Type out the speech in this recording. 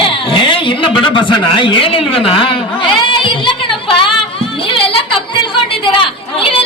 ಏ ಇಲ್ಲ ಬಿಡ ಬಸಣ್ಣ, ಏನಿಲ್ವೇನಾ? ಏ ಇಲ್ಲ ಕಣಪ್ಪ, ನೀವೆಲ್ಲ ತಪ್ಪು ತಿಳ್ಕೊಂಡಿದ್ದೀರಾ. ನೀವೆಲ್ಲ.